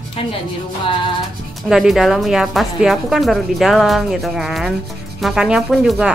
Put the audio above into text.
Kan nggak di rumah. Nggak di dalam ya, pas di aku kan baru di dalam gitu kan. Makannya pun juga.